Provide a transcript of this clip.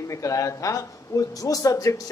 में कराया था, वो जो सब्जेक्ट।